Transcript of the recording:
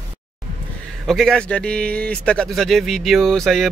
Okay guys, jadi setakat tu saja video saya.